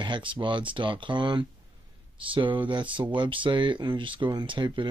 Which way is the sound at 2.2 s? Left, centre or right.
Right.